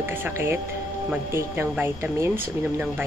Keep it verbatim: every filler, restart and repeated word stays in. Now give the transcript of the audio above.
Kasakit, mag-take ng vitamins, uminom ng vitamins.